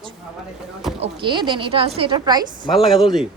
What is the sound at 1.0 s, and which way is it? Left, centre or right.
Speech, centre.